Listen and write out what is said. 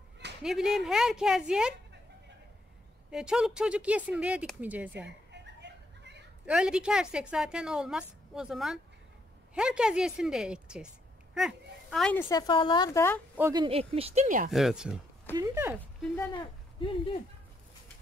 Ne bileyim herkes yer. Çoluk çocuk yesin diye dikmeyeceğiz yani. Öyle dikersek zaten olmaz. O zaman herkes yesin diye ekeceğiz. Heh, aynı sefalar da o gün ekmiştim ya. Evet canım. Dündü. Dün.